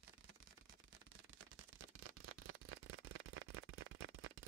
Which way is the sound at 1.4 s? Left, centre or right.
Right.